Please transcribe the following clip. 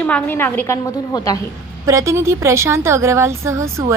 मागणी नागरिकांमधून होत आहे. प्रतिनिधी प्रशांत अग्रवालसह सुवर्ण.